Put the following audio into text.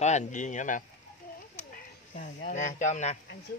Có thành viên nữa mà. Trời ơi. Nè cho em nè.